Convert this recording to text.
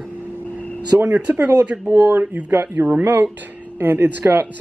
So on your typical electric board, you've got your remote, and it's got